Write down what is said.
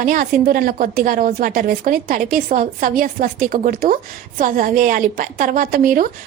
ఆ సింధూరంలో కొద్దిగా rose water వేసుకొని తడిపి సవ్య స్వస్తిక గుర్తు వేయాలి. తర్వాత మీరు